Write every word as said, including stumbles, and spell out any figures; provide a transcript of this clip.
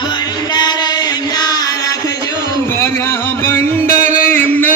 ભંડાર એમના રાખજો. ભર્યા ભંડાર એમના.